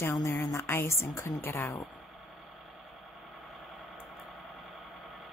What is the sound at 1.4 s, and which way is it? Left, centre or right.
Speech, left.